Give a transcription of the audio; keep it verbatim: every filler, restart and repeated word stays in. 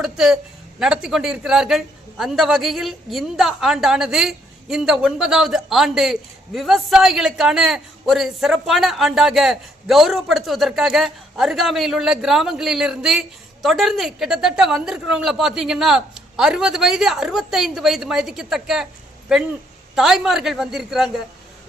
கொடுத்து நடத்தி கொண்டிருக்கிறார்கள். அந்த வகையில் இந்த ஆண்டானது, இந்த ஒன்பதாவது ஆண்டு விவசாயிகளுக்கான ஒரு சிறப்பான ஆண்டாக கௌரவப்படுத்துவதற்காக அருகாமையில் உள்ள கிராமங்களிலிருந்து தொடர்ந்து கிட்டத்தட்ட வந்திருக்கிறவங்கள பார்த்தீங்கன்னா அறுபது வயது, அறுபத்தைந்து வயது மதிக்கத்தக்க பெண் தாய்மார்கள் வந்திருக்கிறாங்க.